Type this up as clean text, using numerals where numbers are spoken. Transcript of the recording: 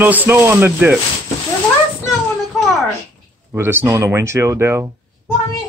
No snow on the dip. There was snow on the car. Was there snow on the windshield, Dell? Well, I mean,